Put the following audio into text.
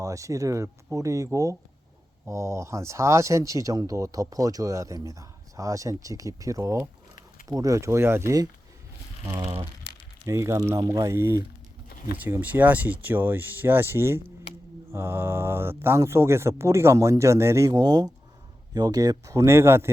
씨를 뿌리고 한 4cm 정도 덮어줘야 됩니다. 4cm 깊이로 뿌려줘야지 매기감나무가 이 지금 씨앗이 있죠. 씨앗이 땅 속에서 뿌리가 먼저 내리고 여기에 분해가.